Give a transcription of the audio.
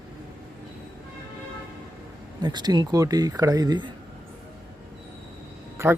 Next ఇంకోటి ఇక్కడ ఇది.